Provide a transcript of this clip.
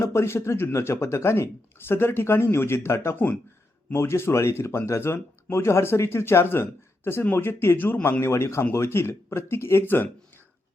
परिक्षेत्र जुन्नरच्या पथकाने सदर ठिकाणी नियोजित धाड टाकून मौजे सुराळे येथील 15 जण, मौजे हडसर येथील 4 जण, तसेच मौजे तेजूर, मांगणेवाडी, खामगाव येथील प्रत्येक एक जण.